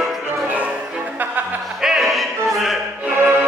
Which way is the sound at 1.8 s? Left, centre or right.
Centre.